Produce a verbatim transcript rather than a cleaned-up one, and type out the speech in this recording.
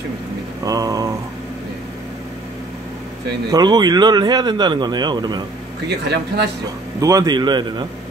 됩니다. 어. 네. 저희는 결국 일러를 해야 된다는 거네요, 그러면. 그게 가장 편하시죠. 누구한테 일러야 되나?